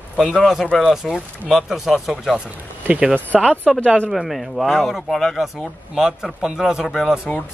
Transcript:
1500 रुपए का सूट मात्र 750 रुपए। ठीक है सर, 750 रुपए में, वाह। प्योर उपाड़ा का सूट मात्र 1500 रुपए का सूट।